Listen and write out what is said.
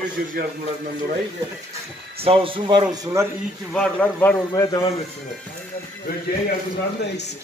Ediyoruz yardımlarından dolayı. Sağ olsun, var olsunlar. İyi ki varlar, var olmaya devam etsinler. Bölgeye yardımlarını da eksik.